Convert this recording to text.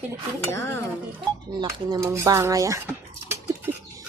Pilit-pilit pag hindi niya nakita. Ang laki namang banga yan.